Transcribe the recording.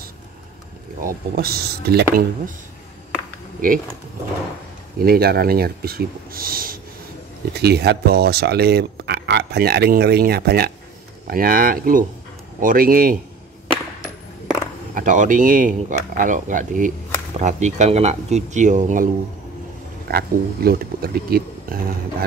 Ya apa bos, jelek nih bos. Oke, ini caranya nyervis sih bos. Dilihat bos, soalnya banyak ring-ringnya, banyak itu loh, oringnya, ada oringnya. Kalau nggak diperhatikan kena cuci yo ngeluh kaku lo, diputar dikit. Nah,